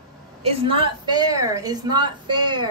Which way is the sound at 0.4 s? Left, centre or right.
Centre.